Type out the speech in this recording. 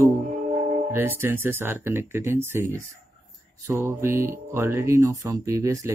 Two resistances are connected in series. So we already know from previous